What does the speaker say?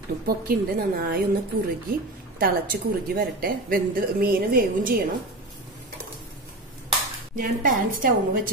ഉപ്പൊക്കെ ഉണ്ട്. നന്നായി ഒന്ന് കുറുകി തിളച്ച് കുറുകി വരട്ടെ. വെന്ത് മീന് വേവും ചെയ്യണം. ഞാൻ പാൻ സ്റ്റൗ വെച്ച്.